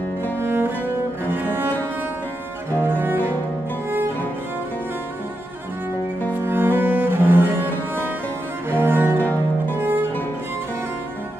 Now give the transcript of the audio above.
(no speech)